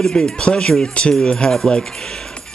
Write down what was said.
It'd be a pleasure to have like.